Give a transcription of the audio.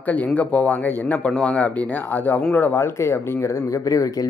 மக்கள் எங்கே போவாங்க, என்ன பண்ணுவாங்க அப்படின்னு அது அவங்களோட வாழ்க்கை அப்படிங்கிறது மிகப்பெரிய ஒரு கேள்வி.